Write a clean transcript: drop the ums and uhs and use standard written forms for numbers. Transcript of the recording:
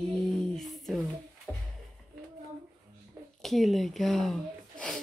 Isso. Que legal.